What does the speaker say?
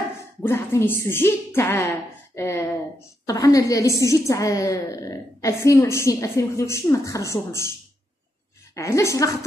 قول له اعطيني sujet تاع طبعا les sujets تاع 2020 2021 ما تخرجوهمش. علاش؟ على خاطر.